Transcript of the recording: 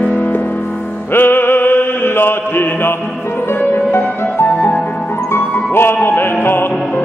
Bella Gina, one momento.